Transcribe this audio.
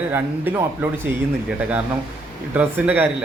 രണ്ടിലും അപ്ലോഡ് ചെയ്യുന്നില്ല കേട്ടോ. കാരണം ഈ ഡ്രസ്സിന്റെ കാര്യമില്ല.